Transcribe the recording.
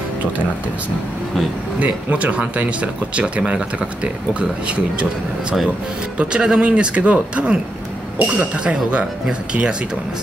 状態になってるんですね。はい。でもちろん反対にしたらこっちが手前が高くて奥が低い状態になるんですけど、どちらでもいいんですけど、多分奥が高い方が皆さん切りやすいと思います。